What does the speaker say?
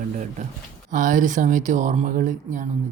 കേട്ടോ. ആ ഒരു സമയത്ത് ഓർമ്മകൾ ഞാനൊന്ന്.